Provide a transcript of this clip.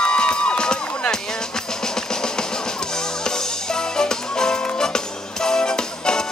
อยู่ไหนอะ